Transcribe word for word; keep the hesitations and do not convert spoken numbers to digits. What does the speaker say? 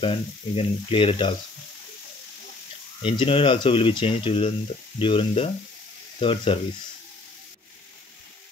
And you can clear it also. Engine oil also will be changed during the, during the third service.